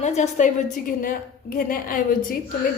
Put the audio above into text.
जास्त ऐवजी घेण्याऐवजी तुम्ही.